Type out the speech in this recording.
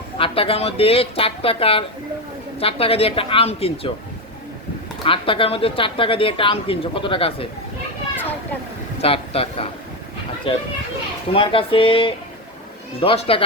8 টাকার মধ্যে 4 টাকা দিয়ে একটা আম কিনছো। 8 টাকার মধ্যে 4 টাকা দিয়ে একটা আম কিনছো, কত টাকা আছে? 4 টাকা। 4 টাকা। আচ্ছা, তোমার কাছে 10 টাকা।